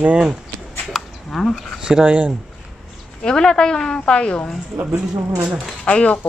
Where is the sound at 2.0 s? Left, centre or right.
Right.